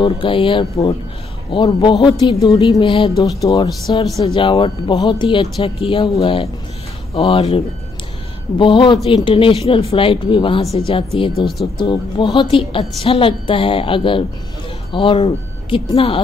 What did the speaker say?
का एयरपोर्ट और बहुत ही दूरी में है दोस्तों। और सर सजावट बहुत ही अच्छा किया हुआ है और बहुत इंटरनेशनल फ्लाइट भी वहाँ से जाती है दोस्तों। तो बहुत ही अच्छा लगता है अगर, और कितना।